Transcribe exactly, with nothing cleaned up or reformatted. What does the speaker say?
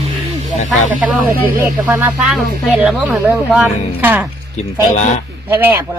นะครับ ฟังก็ต้องมือถือเลขก็ค่อยมาฟังสิเต้นระวงให้เบิ่งก่อน อืม ค่ะ กิน ใส่ ปลาร้า คลิปให้แม่พุ่น